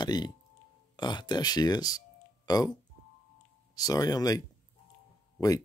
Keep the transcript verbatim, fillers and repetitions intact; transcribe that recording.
Ah, there she is. Oh? Sorry I'm late. Wait.